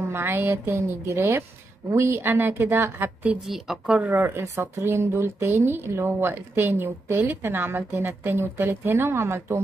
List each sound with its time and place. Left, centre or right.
0.0 s speech: right
3.4 s a woman's voice: centre
4.1 s speech: right